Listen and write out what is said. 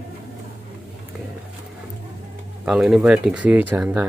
Oke. Kalau ini prediksi jantan.